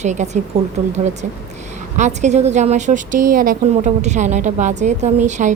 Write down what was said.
এই গাছে ফুল টুল ধরেছে। আজকে যেহেতু জামাই ষষ্ঠী আর এখন মোটামুটি 9:30 বাজে, তো আমি শাড়ি।